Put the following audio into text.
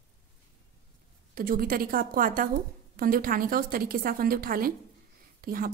तो जो भी तरीका आपको आता हो फंदे उठाने का, उस तरीके से आप फंदे उठा लें। तो यहाँ।